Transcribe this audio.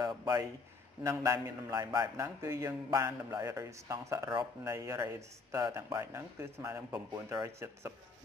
3នឹងដែលមានតម្លៃបែបហ្នឹងគឺយើងបានតម្លៃ resistance សរុបនៃ resistor ទាំង3ហ្នឹងគឺស្មើនឹង970។